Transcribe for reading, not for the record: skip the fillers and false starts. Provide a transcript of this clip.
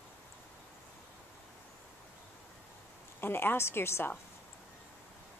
And ask yourself,